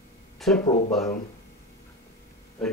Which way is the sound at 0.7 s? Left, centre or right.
Left.